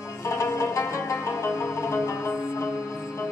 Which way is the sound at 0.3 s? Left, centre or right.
Left.